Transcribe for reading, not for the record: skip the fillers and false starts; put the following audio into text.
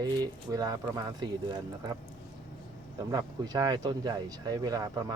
เวลาประมาณ 4 เดือนนะครับ สำหรับกุยช่ายต้นใหญ่ใช้เวลาประมาณ